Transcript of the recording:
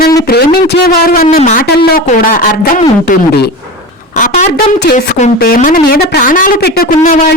మనల్ని ప్రేమించేవారు అన్న మాటల్లో కూడా అర్థం ఉంటుంది. అపార్థం చేసుకుంటే మన మీద ప్రాణాలు పెట్టుకున్న వాళ్ళు.